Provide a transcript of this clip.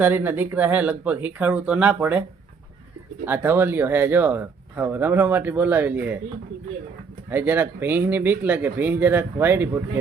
સારીના દીકરા હે, લગભગ શીખાડવું તો ના પડે. આ ધવલિયો હે જો, હવે રમરમાટી બોલાવેલી હે. હવે જરાક ભીંસની બીક લાગે, ભીંસ જરાક વાયડી ફૂટકે.